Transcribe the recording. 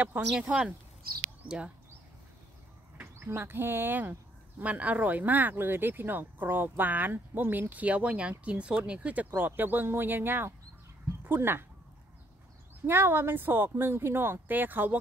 ของยายท่อน เดี๋ยว มักแฮง มันอร่อยมากเลยเด้พี่น้อง กรอบหวาน บ่เหม็นเขียว บ่หยัง กินสดนี่คือจะกรอบ เจ้าเบิ่งหน่วยยาวๆ พุ้นน่ะ ยาวว่ามันศอกหนึ่งพี่น้อง แต่เขาบ่